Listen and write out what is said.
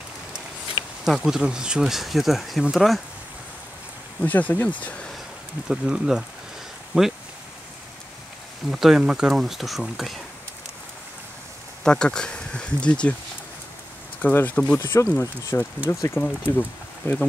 Так, утро началось где-то в 7 утра. Ну, сейчас 11. Это, да. Мы готовим макароны с тушенкой. Так как дети сказали, что будут еще одну ночь ночевать, придется экономить еду. Поэтому